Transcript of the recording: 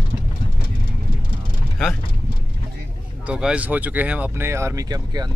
हाँ तो गाइस हो चुके हैं हम अपने आर्मी कैंप के अंदर।